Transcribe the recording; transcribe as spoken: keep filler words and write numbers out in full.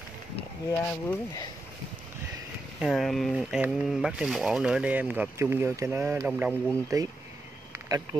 Da vướng. À, em bắt thêm một ổ nữa để em gộp chung vô cho nó đông đông quân tí, ít quân.